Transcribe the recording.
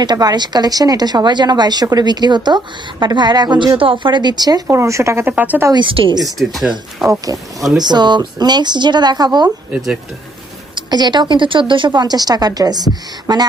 এটা বারিশ কালেকশন, এটা সবাই যেন 2200 করে বিক্রি হতো, বাট ভাইরা এখন যেহেতু অফারে দিচ্ছে 1500 টাকাতে পাচ্ছে, তাও স্টিচ। হ্যাঁ। ওকে, সো নেক্সট যেটা দেখাবো এই যে একটা, এই যে এটাও কিন্তু 1450 টাকার ড্রেস, মানে।